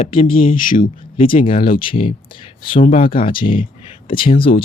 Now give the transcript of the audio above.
ပြင်းပြင်းရှူလေ့ကျင့်ခန်းလုပ်ခြင်း၊ဇွန်ဘာကခြင်း၊သီချင်းဆို။